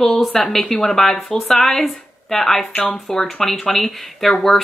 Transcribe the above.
That make me want to buy the full size that I filmed for 2020. There were